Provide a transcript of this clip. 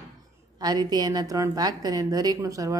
આ રીતે એના ત્રણ ભાગ કરીને દરેકનો સરવાળો.